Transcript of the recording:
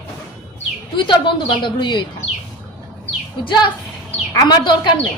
তুই তোর বন্ধু বান্ধব লইয়াই থাক, বুঝছস? আমার দরকার নেই।